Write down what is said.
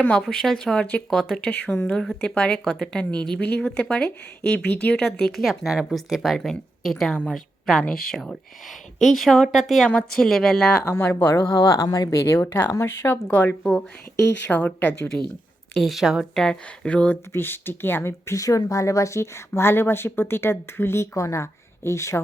মফস্বল শহর যে কতটা সুন্দর হতে পারে, কতটা নিরিবিলি হতে পারে, এই ভিডিওটা দেখলে আপনারা বুঝতে পারবেন। এটা আমার প্রাণের শহর। এই শহরটাতে আমার ছেলেবেলা, আমার বড় হওয়া, আমার বেড়ে ওঠা, আমার সব গল্প এই শহরটা জুড়েই। এই শহরটার রোদ বৃষ্টিকে আমি ভীষণ ভালোবাসি, ভালোবাসি প্রতিটা ধূলিকণা এই শহর।